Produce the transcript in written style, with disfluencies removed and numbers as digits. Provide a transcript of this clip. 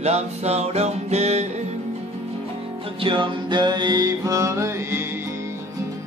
Làm sao đông đêm thăng trầm đầy vơi.